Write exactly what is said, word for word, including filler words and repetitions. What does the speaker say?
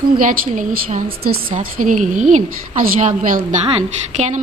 Congratulations to Seth Fedelin. A job well done. Kaya naman